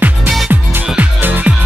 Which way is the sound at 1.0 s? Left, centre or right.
Right.